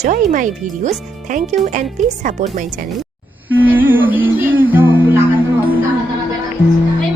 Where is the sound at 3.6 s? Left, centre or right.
Centre.